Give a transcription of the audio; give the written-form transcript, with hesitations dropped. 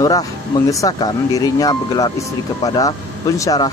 Norah mengesahkan dirinya bergelar isteri kepada pensyarah.